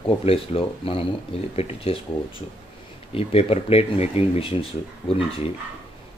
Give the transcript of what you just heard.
తక్కువ ప్లేస్లో మనము ఇది పెట్టి చేసుకోవచ్చు. ఈ paper plate making machines గురించి.